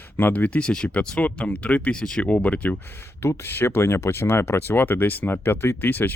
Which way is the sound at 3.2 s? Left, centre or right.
Left.